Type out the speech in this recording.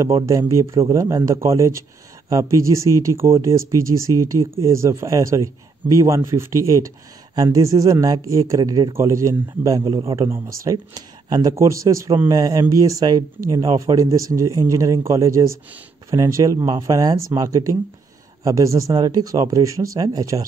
About the MBA program, and the college PGCET code is PGCET is B158, and this is a NAAC accredited college in Bangalore, autonomous, right? And the courses from MBA side offered in this engineering colleges: financial, finance, marketing, business analytics, operations, and HR.